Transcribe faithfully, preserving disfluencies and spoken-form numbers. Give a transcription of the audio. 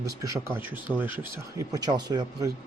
Без пішака щось залишився. І по часу я.